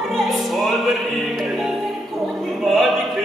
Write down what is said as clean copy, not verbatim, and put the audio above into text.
Sol righe, ma di che?